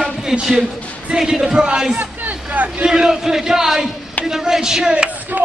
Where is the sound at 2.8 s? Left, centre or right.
Centre.